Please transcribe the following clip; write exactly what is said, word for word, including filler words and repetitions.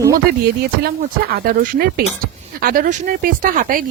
মধ্যে দিয়ে দিয়েছিলাম হচ্ছে আদা রসুনের পেস্ট। আদা রসুনের পেস্টটা হাতায়।